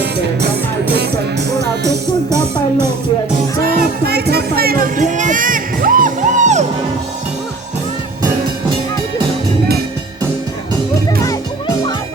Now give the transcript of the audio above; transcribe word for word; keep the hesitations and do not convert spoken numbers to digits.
เด็กก็ไม่ทุกคนพวกเราทุกคนชอบไปโรงเรียนชอบไปชอบไปโรงเรียน